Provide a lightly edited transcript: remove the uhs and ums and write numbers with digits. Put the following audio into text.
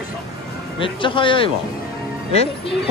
めっちゃ早いわ。え？